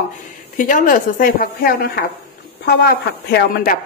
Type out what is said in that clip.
ที่เย้าเลือกสิใส่ผักแพวนะคะ เพราะว่าผักแพวมันดับ